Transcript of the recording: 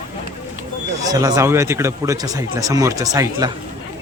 चला जाऊया तिकडं पुढच्या साईडला, समोरच्या साईडला.